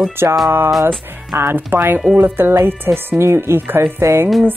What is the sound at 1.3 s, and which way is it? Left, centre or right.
A woman's voice, right.